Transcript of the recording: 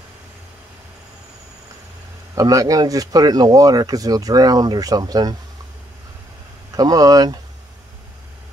I'm not going to just put it in the water because he'll drown or something. Come on.